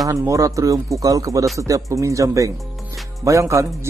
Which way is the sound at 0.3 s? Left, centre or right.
Right.